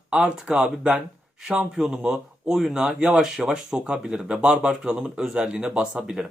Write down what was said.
Artık abi ben şampiyonumu oyuna yavaş yavaş sokabilirim ve Barbar Kralımın özelliğine basabilirim.